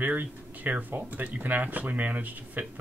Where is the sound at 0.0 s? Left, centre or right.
Right.